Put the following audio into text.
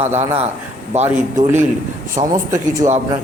দানা, বাড়ির দলিল সমস্ত কিছু আপনার।